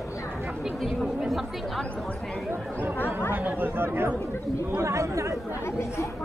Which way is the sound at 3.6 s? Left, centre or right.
Right.